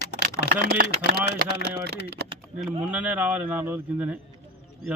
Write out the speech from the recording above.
Assembly సమావేశాలు కాబట్టి నేను మొన్ననే రావాలి, 4 రోజుల కిందనే.